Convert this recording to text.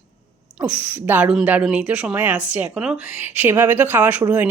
উফ, দারুণ দারুণ। এই তো সময় আসছে, এখনও সেভাবে তো খাওয়া শুরু হয়নি।